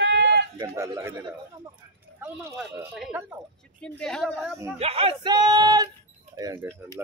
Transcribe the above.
Ang ganda, laki nila. يا حسن. Ayan guys, ang